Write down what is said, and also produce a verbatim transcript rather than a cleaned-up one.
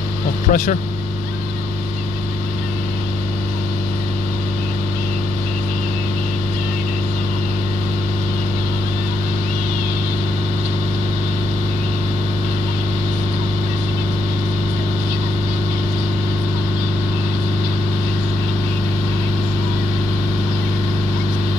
of pressure.